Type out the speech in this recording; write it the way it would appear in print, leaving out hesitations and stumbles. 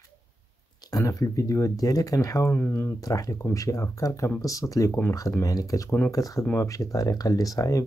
أنا في الفيديوهات ديالي كنحاول نطرح لكم شي أفكار، كنبسط لكم الخدمة، يعني كتكونوا كتخدموها بشي طريقه اللي صعيب.